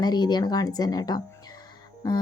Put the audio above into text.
രീതിയാണ് കാണിച്ചു തന്നെ കേട്ടോ.